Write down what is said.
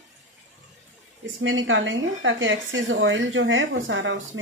इसमें निकालेंगे ताकि एक्सेस ऑयल जो है वो सारा उसमें।